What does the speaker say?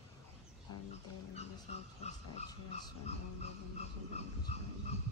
Army Taylor Southwest Archie was one older than the Goodman.